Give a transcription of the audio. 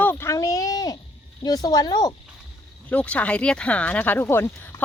ลูกทางนี้ อยู่สวนลูก ลูกชายเรียกหานะคะ ทุกคน